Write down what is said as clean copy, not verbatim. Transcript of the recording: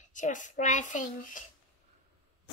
She was laughing.